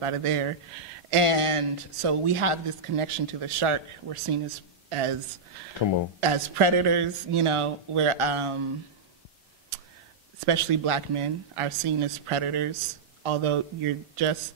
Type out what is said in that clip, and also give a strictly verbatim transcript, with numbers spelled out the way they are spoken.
Out of there. And so we have this connection to the shark. We're seen as, as Come on. as predators, you know, we're, um, especially black men are seen as predators, although you're just